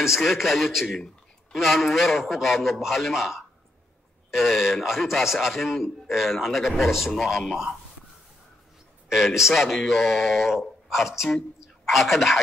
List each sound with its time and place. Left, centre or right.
0.0 s a man's voice: centre
9.1 s a man's voice: centre